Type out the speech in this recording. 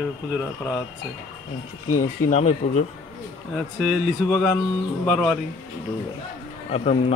পুজোটা করা হচ্ছে। কি কি নাম এই পুজোর? হচ্ছে লিচু বাগান বারোয়ারি। আপনার নাম?